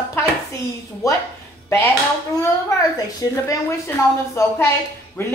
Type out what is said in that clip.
Pisces, what? Bad health in reverse. They shouldn't have been wishing on us, okay?